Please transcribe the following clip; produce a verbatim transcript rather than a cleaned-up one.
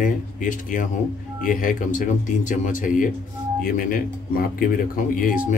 Paste किया हूँ, ये है कम से कम तीन चम्मच है। ये ये मैंने माप के भी रखा हूँ। ये इसमें।